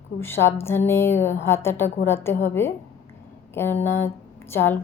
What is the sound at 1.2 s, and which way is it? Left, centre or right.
Speech, left.